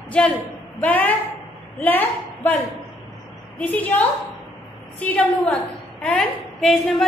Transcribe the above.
Jal, ba, la, bal. This is your CW work and page number.